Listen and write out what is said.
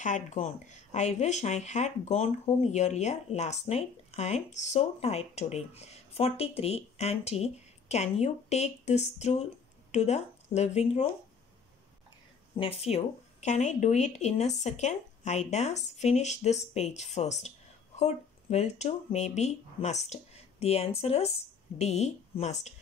Had gone. I wish I had gone home earlier last night. I am so tired today. 43. Auntie, can you take this through to the living room? Nephew, can I do it in a second? I dash finish this page first. Hood, will to, maybe, must. The answer is D, must.